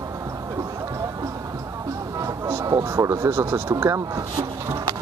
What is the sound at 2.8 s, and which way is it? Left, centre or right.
Speech, right.